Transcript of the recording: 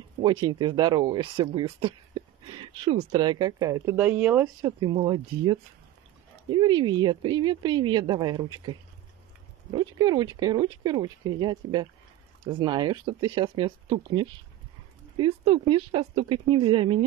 Очень ты здороваешься быстро. Шустрая какая. Ты доела все, ты молодец. И привет, привет, привет. Давай ручкой. Ручкой, ручкой, ручкой, ручкой. Я тебя знаю, что ты сейчас меня стукнешь. Ты стукнешь, а стукать нельзя меня.